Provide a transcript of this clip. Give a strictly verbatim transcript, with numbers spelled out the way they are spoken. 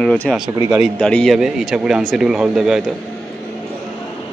রয়েছে, আশা করি গাড়ি দাঁড়িয়ে যাবে। ইছাপুরে আনশিডিউল হল দেবে হয়তো।